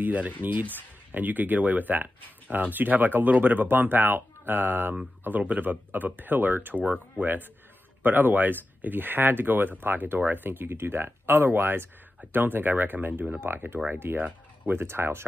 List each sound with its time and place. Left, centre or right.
0.0 s speech: right
6.8 s speech: right